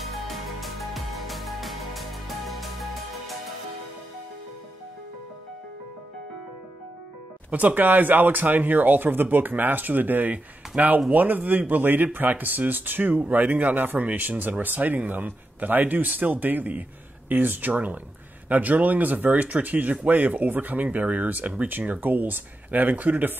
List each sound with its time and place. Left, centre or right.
0.0 s music: centre
7.5 s speech: right